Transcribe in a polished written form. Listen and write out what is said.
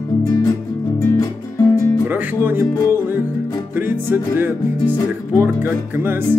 Прошло неполных 30 лет с тех пор, как к Насте.